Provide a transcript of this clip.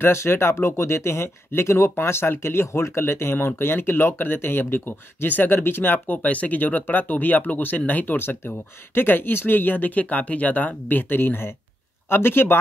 Interest rate आप लोग को देते हैं, लेकिन वो 5 साल के लिए होल्ड कर लेते हैं अमाउंट को, यानी कि लॉक कर देते हैं एफडी को, जिससे अगर बीच में आपको पैसे की जरूरत पड़ा तो भी आप लोग उसे नहीं तोड़ सकते हो, ठीक है। इसलिए यह देखिए काफ़ी ज़्यादा बेहतरीन है। अब देखिए बात